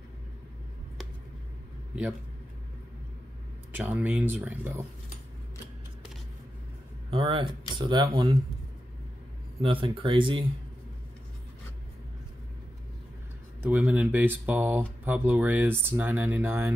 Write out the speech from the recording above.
Yep. John Means Rainbow. All right, so that one, nothing crazy. The Women in Baseball, Pablo Reyes to 999.